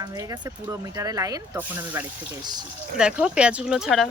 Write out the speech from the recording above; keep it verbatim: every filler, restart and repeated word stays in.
হয়ে গেছে পুরো মিটারে লাইন, তখন আমি বাড়ির থেকে এসেছি। দেখো পেঁয়াজগুলো ছাড়া।